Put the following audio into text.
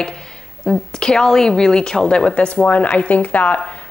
Kayali really killed it with this one. I think that